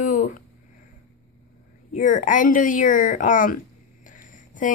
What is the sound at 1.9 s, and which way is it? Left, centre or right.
Speech, left.